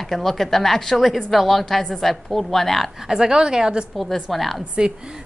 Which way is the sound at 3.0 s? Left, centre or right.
Centre.